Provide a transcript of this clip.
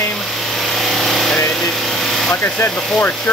Like I said before, it sure